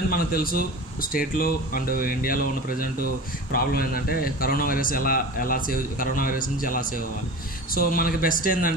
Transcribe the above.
మనకు తెలుసు స్టేట్లో అండ్ ఇండియాలో ఉన్న ప్రజెంట్ ప్రాబ్లం ఏంటంటే కరోనా వైరస్ ఎలా save, corona virus నుంచి ఎలా సేవ్ అవ్వాలి. సో మనకి బెస్ట్ ఏంటంటే.